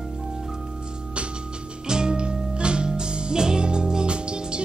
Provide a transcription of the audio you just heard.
And I never meant to.